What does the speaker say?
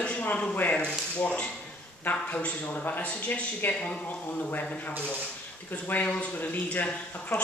Those who aren't aware of what that post is all about, I suggest you get on the web and have a look, because Wales were a leader across.